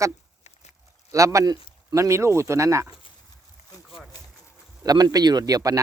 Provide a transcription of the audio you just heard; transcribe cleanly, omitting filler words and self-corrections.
แล้วมันมีลูกอยู่ตัวนั้นน่ะ เพิ่งคลอด แล้วมันไปอยู่โดดเดี่ยวปานนั้น